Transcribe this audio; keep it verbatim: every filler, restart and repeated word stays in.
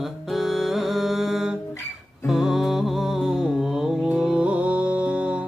โอ้